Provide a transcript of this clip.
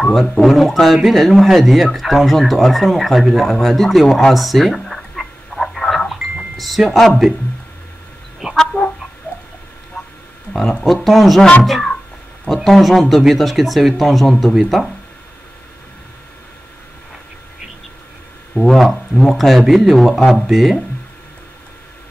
هو المقابل على المحاذي، ياك؟ Tangente de alpha المقابل على المحاذي اللي هو AC sur AB. Voilà. و tangente de bêta اش كتساوي؟ Tangente de bêta هو المقابل اللي هو AB.